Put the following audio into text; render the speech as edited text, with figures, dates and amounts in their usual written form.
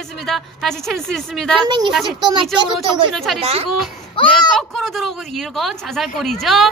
있습니다. 다시 찬스 있습니다. 다시 이쪽으로 정신을 차리시고, 네, 거꾸로 들어오고 이건 자살골이죠.